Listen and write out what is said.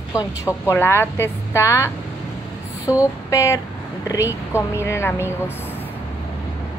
Con chocolate, está súper rico, miren, amigos.